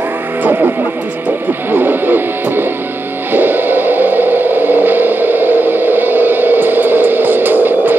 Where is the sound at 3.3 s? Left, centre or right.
Right.